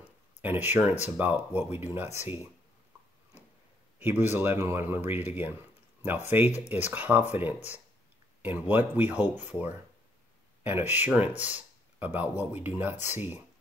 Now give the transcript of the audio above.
and assurance about what we do not see. Hebrews 11:1, I'm going to read it again. Now faith is confidence in what we hope for and assurance about what we do not see.